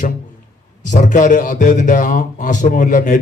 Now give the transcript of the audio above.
സർക്കാർ അദ്ദേഹത്തിന്റെ ആ ആശ്രമമെല്ലാം.